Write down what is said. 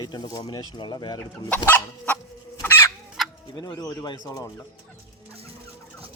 White ഉണ്ട് കോമ്പിനേഷനിലുള്ള വേറൊരു പുള്ളിപ്പോത്താണ്. ഇവനും ഒരു വയസ്സോളം ഉണ്ട്.